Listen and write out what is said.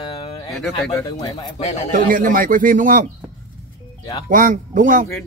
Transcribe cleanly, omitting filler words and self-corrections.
Em hai bên tự nguyện mà em có tự nguyện cho mày quay phim đúng không? Dạ. Quang đúng không?